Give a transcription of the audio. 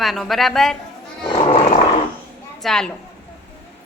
બરાબર? ચાલો.